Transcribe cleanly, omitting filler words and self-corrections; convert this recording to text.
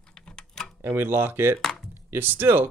and we lock it, you still